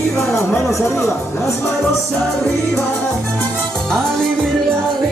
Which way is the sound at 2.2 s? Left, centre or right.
Centre.